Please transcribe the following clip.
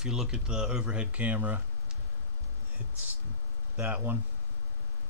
If you look at the overhead camera, it's that one.